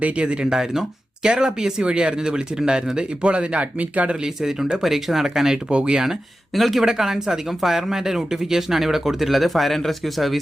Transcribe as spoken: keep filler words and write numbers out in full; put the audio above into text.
ചെയ്തിട്ടുണ്ടായിരുന്നു. Kerala P S C വഴിയായിരുന്നു ഇത് വിളിച്ചിട്ടുണ്ടായിരുന്നത്. ഇപ്പോൾ അതിന്റെ admit card release ചെയ്തിട്ടുണ്ട്. പരീക്ഷ നടക്കാനായിട്ട് പോവുകയാണ്. നിങ്ങൾക്ക് ഇവിടെ കാണാൻ സാധിക്കും, ഫയർമാന്റെ നോട്ടിഫിക്കേഷനാണ് ഇവിടെ കൊടുത്തിട്ടുള്ളത്. Fire and rescue service.